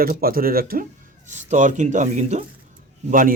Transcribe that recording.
একটা পাথরের একটা স্তর কিন্তু আমি কিন্তু বানিয়ে।